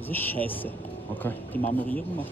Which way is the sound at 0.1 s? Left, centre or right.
Centre.